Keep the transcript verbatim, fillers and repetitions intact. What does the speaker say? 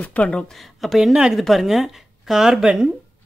பண்ணுறோம். அப்போ என்ன ஆகுது பாருங்கள், கார்பன்.